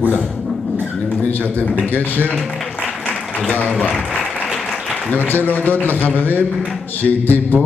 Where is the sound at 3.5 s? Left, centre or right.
Left.